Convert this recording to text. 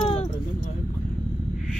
La prendemos a ver.